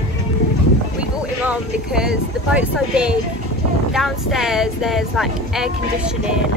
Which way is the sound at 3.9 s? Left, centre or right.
Centre.